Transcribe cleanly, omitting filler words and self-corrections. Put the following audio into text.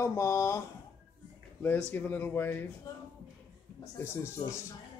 Ma. Liz, give a little wave. This is just